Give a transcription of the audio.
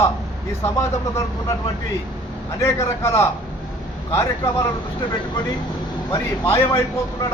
ఈ సమాజంలో జరుగుతున్నటువంటి అనేక రకాల కార్యక్రమాలను దృష్టిలో పెట్టుకొని మరి మాయమైపోతున్న.